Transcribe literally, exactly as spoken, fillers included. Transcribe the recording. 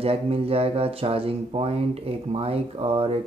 Jack मिल जाएगा, charging point, एक mic और एक।